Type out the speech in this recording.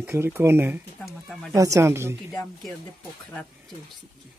कौन है? पहचान रही। किडाम के पोखरा चोरसी।